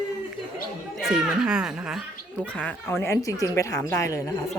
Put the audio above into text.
45,000นะคะ ลูกค้าเอาเนี่ยอันจริง ๆ ไปถามได้เลยนะคะ